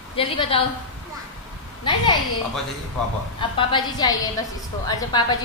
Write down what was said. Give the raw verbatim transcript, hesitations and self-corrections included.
जल्दी बताओ। नहीं चाहिए? पापा चाहिए, पापा। अब पापा जी चाहिए बस इसको। और जब पापा जी।